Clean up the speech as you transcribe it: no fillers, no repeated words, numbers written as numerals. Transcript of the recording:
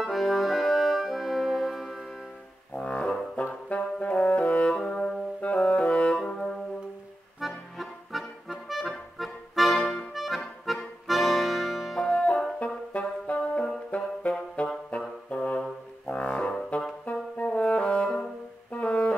(no speech)